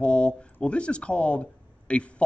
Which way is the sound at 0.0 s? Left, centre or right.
Left.